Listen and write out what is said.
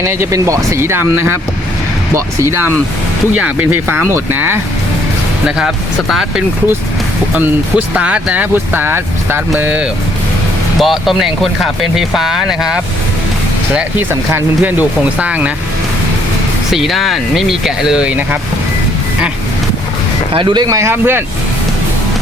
ในจะเป็นเบาะสีดำนะครับ เบาะสีดำทุกอย่างเป็นไฟฟ้าหมดนะ นะครับสตาร์ทเป็น push start นะ push start สตาร์ทมือ เบาะตำแหน่งคนขับเป็นไฟฟ้านะครับ และที่สำคัญเพื่อนๆดูโครงสร้างนะ สี่ด้านไม่มีแกะเลยนะครับ อ่ะ มาดูเลขไมล์ครับเพื่อน